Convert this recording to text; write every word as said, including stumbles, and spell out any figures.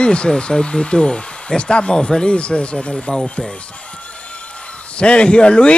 Felices en Mitú, estamos felices en el Vaupés. Sergio Luis.